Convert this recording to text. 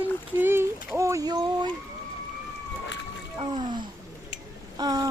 Ой-ой.